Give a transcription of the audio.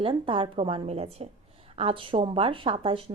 তার প্রমাণ মিলেছে। আজ সোমবার 27।